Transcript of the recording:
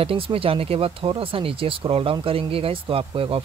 settings में जाने के बाद थोड़ा सा नीचे स्क्रॉल डाउन करेंगे गाइस तो आपको एक